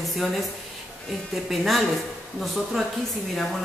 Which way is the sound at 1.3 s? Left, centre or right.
Centre.